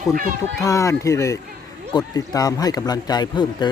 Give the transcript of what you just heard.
คุณทุกท่านที่ได้ กดติดตามให้กำลังใจเพิ่มเติม